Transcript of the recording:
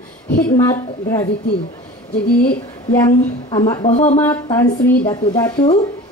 Khidmat Graviti. Jadi Yang Amat Berhormat Tan Sri Datu-Datu.